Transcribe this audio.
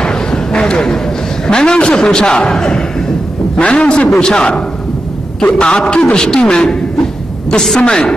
मैंने उनसे पूछा कि आपकी दृष्टि में इस समय।